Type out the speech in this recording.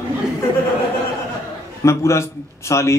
मैं पूरा साल यही।